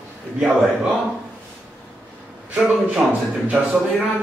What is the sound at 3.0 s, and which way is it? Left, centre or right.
Speech, centre.